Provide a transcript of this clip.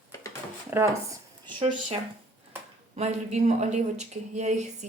Раз. Що ще? Мої любимі оливочки. Я їх з'їм.